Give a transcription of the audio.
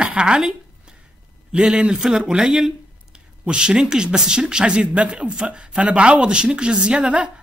عالي. ليه؟ لأن ال filler قليل وال shrinkage، بس ال shrinkage هيزيد، فأنا بعوض ال shrinkage الزيادة ده.